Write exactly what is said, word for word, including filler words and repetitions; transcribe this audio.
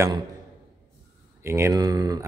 Yang ingin.